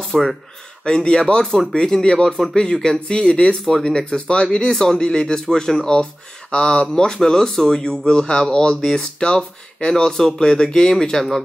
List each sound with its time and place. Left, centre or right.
0.0 s speech: centre
0.8 s speech: centre
3.6 s speech: centre
6.5 s speech: left